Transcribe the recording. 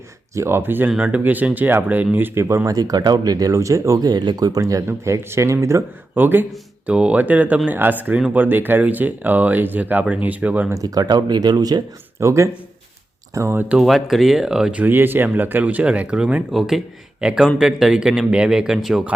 જે official notification છે, આપણે ન્યૂઝપેપરમાંથી કટઆઉટ લીધેલું છે, ઓકે. એટલે કોઈ પણ જાતનું ફેક છે નહીં મિત્રો, ઓકે. તો અત્યારે તમને આ સ્ક્રીન ઉપર દેખાઈ રહ્યું છે, એ જે કે આપણે ન્યૂઝપેપરમાંથી કટઆઉટ લીધેલું છે, ઓકે. તો વાત કરીએ, જોઈએ છે એમ લખેલું છે recruitment, okay. Accountant તરીકેની બે વેકન્સીઓ.